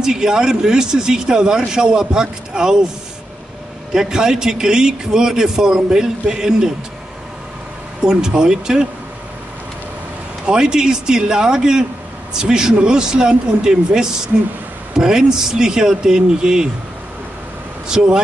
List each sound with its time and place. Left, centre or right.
0.0 s speech: centre
3.9 s speech: centre
8.0 s speech: centre
10.4 s speech: centre
17.8 s speech: centre